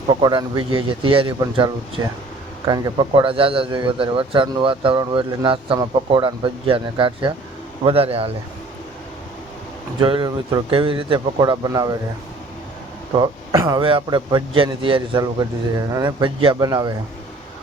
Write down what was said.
પકોડાની બીજી જે તૈયારી પણ ચાલુ જ છે, કારણ કે પકોડા ઝાઝા જોઈએ. અત્યારે વરસાદનું વાતાવરણ હોય એટલે નાસ્તામાં પકોડા ને ભજીયા ને ગાંઠિયા વધારે હાલે. જોઈ લો મિત્રો, કેવી રીતે પકોડા બનાવે છે. તો હવે આપણે ભજીયાની તૈયારી ચાલુ કરી દીધી છે અને ભજીયા બનાવે છે.